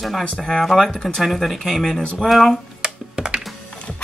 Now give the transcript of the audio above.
They're nice to have. I like the container that it came in as well.